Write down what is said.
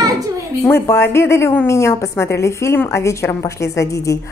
Мы пообедали у меня, посмотрели фильм, а вечером пошли за Дидей.